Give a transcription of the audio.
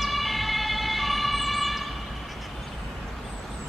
(no speech)